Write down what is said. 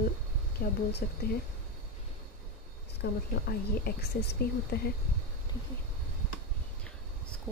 क्या बोल सकते हैं, इसका मतलब आइए एक्सेस भी होता है, ठीक है। इसको।